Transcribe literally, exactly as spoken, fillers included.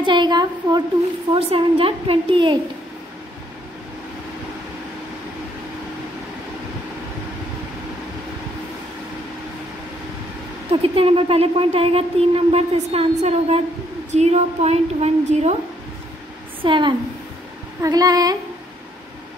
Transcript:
जाएगा four to four seven जा twenty eight. तो कितने नंबर पहले पॉइंट आएगा? तीन नंबर, तो इसका आंसर होगा zero point one zero seven. अगला है।